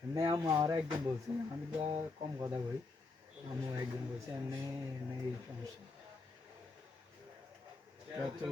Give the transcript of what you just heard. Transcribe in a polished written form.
এমনি আম্মু আমার একদিন বলছে, আমি তো কম কথা কই, আম্মু একদিন বলছে এমনি এমনি এই সমস্যা।